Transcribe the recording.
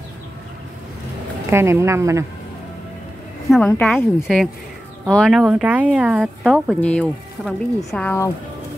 Cây này một năm rồi nè, nó vẫn trái thường xuyên. Ồ, nó vẫn trái tốt và nhiều. Các bạn biết gì sao không?